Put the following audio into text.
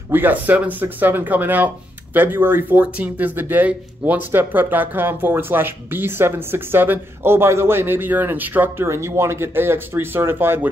We got 767 coming out. February 14th is the day. onestepprep.com/b767. Oh, by the way, maybe you're an instructor and you want to get AX3 certified, which